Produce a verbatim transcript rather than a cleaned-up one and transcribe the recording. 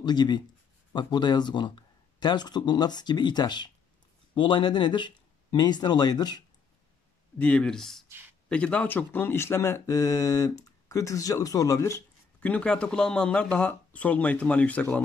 Gibi. Bak burada yazdık onu. Ters kutuplu mıknatıs gibi iter. Bu olay adı nedir? Meissner olayıdır diyebiliriz. Peki daha çok bunun işleme e, kritik sıcaklık sorulabilir. Günlük hayatta kullanılanlar daha sorulma ihtimali yüksek olanlar.